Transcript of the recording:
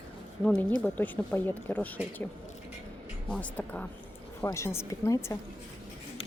Ну, не ніби, точно паєтки розшиті. Ось така fashion спідниця.